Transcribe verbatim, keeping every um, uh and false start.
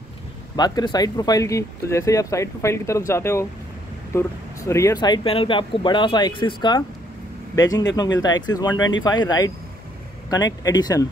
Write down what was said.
बात करें side profile की, तो जैसे ही आप साइड प्रोफाइल की तरफ जाते हो तो rear side panel पे आपको बड़ा सा एक्सिस का बैजिंग देखने को मिलता है, Axis one twenty five Ride Connect edition.